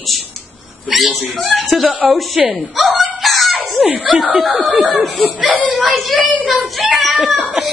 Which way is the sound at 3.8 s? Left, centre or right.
Right.